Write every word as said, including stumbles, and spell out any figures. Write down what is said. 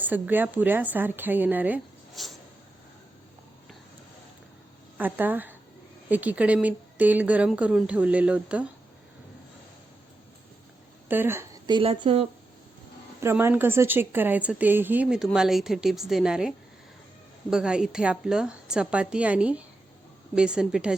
सगळ्या पुऱ्या सारख्या येणार आहे. आता एकीकडे मी तेल गरम करून ठेवलेलं होतं, तर तेलाचं प्रमाण कसं चेक करायचं तेही मी तुम्हाला इथे टिप्स देणार आहे. बघा, इथे आपलं चपाती आणि बेसन पिठाची.